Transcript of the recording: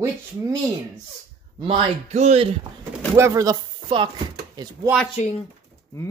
Which means my good whoever the fuck is watching.